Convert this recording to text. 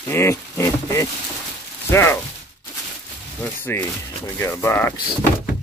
So, let's see. We got a box.